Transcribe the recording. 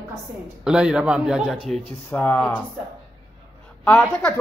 Kasente. Layira bambi Hajati ekisa. Ekisa. Ate kati.